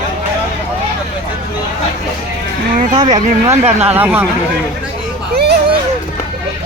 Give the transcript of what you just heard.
ถ้าแบบนิ่มนวลแบบน่ารักมาก